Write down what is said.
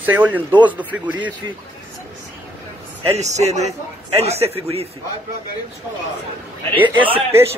Senhor Lindoso do Frigorife. LC, né? LC Frigorife. Esse peixe